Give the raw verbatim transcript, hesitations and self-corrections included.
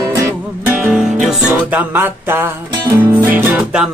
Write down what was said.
Eu sou da mata, filho da